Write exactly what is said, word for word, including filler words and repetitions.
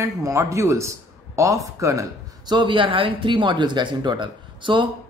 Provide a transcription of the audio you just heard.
Modules of kernel. So we are having three modules guys in total. So